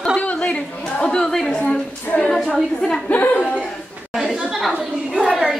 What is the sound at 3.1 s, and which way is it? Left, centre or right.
Chuckle, left.